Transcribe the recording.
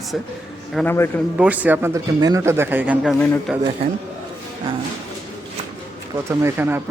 এখন আমরা এখানে বসছি, আপনাদেরকে মেনুটা দেখাই। এখানকার মেনুটা দেখেন। প্রথমে এখানে।